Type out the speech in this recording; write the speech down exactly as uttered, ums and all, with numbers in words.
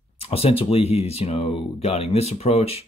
Ostensibly, he's, you know, guiding this approach.